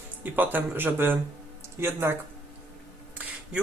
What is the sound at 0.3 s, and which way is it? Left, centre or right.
Speech, right.